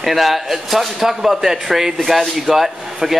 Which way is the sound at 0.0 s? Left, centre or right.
Centre.